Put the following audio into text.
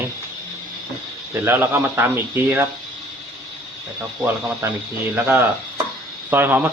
เสร็จแล้วเราก็มาตำอีกทีครับ ใส่ข้าวคั่วแล้วก็มาตำอีกที แล้วก็ ซอยหอม